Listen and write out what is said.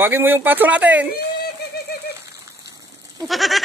Tawagin mo yung pato natin.